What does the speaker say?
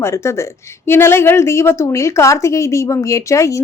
மறுத்தது. இந்நிலையில் தீபத்தூணில் கார்த்திகை தீபம் ஏற்ற